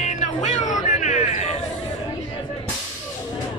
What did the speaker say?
In the wilderness.